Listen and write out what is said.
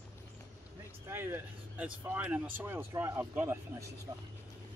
Next day that it's fine and the soil's dry, I've got to finish this off.